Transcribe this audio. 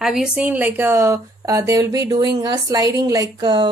Have you seen like they will be doing a sliding like